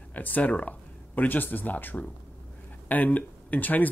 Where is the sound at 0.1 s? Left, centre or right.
Left.